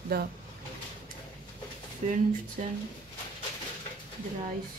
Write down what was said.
Da. 15, 30.